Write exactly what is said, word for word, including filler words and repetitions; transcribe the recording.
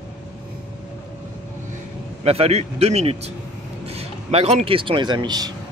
Il m'a fallu deux minutes. Ma grande question, les amis.